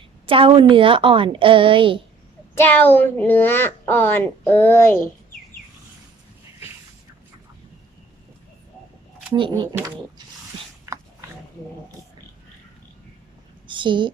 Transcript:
เจ้าเนื้ออ่อนเอย เจ้าเนื้ออ่อนเอย นี่นี่นี่ชี้